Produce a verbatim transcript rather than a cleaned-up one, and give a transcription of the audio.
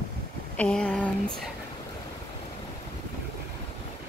And